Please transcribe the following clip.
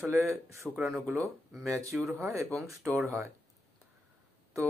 আসলে শুক্রাণুগুলো ম্যাচিউর হয় এবং স্টোর হয়। তো।